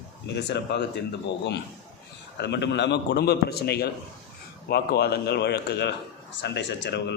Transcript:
மிக சிறப்பாக தீர்ந்து போகும். அது மட்டும் இல்லாமல் குடும்ப பிரச்சனைகள், வாக்குவாதங்கள், வழக்குகள், சண்டை சச்சரவுகள்.